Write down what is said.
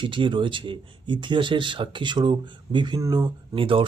ছিটিয়ে রয়েছে ইতিহাসের সাক্ষীস্বরূপ বিভিন্ন নিদর্শন।